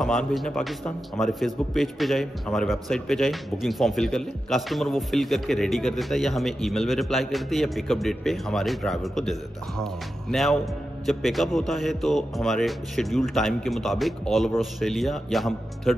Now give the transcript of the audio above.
सामान भेजना पाकिस्तान, हमारे फेसबुक पेज पे जाए, हमारे वेबसाइट पे जाए, booking form fill कर ले, कस्टमर वो फिल करके रेडी कर देता है या हमें ईमेल में रिप्लाई कर देता है या पिकअप डेट पे हमारे ड्राइवर को दे देता है। नाउ जब पिकअप होता है तो हमारे शेड्यूल टाइम के मुताबिक ऑल ओवर ऑस्ट्रेलिया या हम थर्ड।